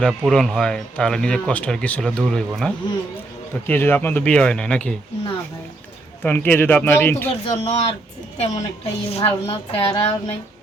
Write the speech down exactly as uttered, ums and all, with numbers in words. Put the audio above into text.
পূরণ হয় তাহলে নিজের কষ্টের কিছু হলে দূর হইব না? হুম। তো কে যদি আপনার তো বিয়ে হয় নাই নাকি? না ভাই। তখন কে যদি আপনার যৌতুকের জন্য আর তেমন একটা ইয়ে ভালো না, চেহারাও নাই।